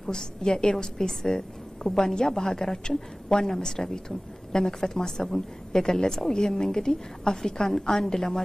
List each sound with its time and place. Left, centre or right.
0.0 s a woman's voice: centre